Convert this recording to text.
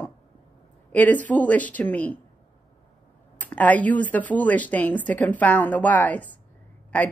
It is foolish to me. I use the foolish things to confound the wise. I